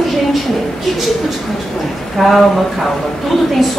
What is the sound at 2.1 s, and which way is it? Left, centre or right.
Speech, centre.